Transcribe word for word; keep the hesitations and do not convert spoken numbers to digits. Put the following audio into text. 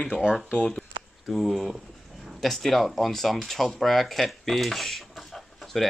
To Orto to, to test it out on some Chao Phraya catfish so that.